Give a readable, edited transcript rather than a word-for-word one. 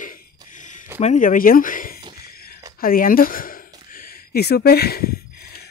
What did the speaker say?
Bueno, ya veyeron, jadeando y súper.